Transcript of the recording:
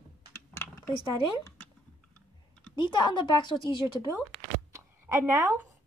Place that in. Leave that on the back so it's easier to build. And now,